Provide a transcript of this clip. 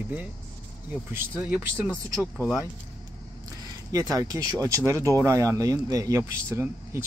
Gibi yapıştı. Yapıştırması çok kolay. Yeter ki şu açıları doğru ayarlayın ve yapıştırın. Hiç.